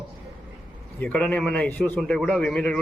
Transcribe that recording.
ఎక్కడైనా ఏమైనా ఇష్యూస్ ఉంటే కూడా అవి ఇమీడియట్.